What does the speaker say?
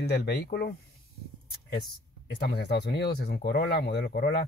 Del vehículo estamos en Estados Unidos, es un Corolla, modelo Corolla.